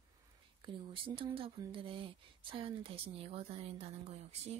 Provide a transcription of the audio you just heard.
그리고 신청자분들의 사연을 대신 읽어드린다는 것 역시